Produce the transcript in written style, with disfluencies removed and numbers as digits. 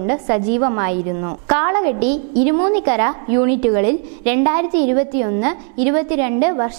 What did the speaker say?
സജീവമായിരുന്നു. കാളകെട്ടി, ഇരുമൂന്നിക്കര യൂണിറ്റുകളിൽ 2021-22 വർഷ.